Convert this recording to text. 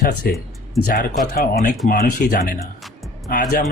আছে যার কথা অনেক মানুষই জানে না। আজ আমরা।